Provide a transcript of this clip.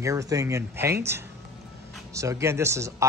Everything in paint. So again, this is